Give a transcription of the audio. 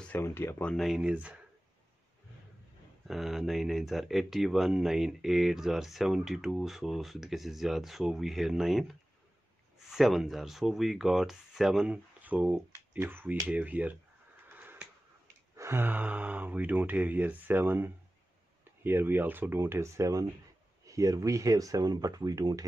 70 upon 9 is 9 9s are 81, 9 8s are 72, so سُہ تہِ گژھِ زیادٕ۔ So we have 9 sevens are, so we got 7. So if we have here, we don't have here 7, here we also don't have 7, here we have 7 but we don't have.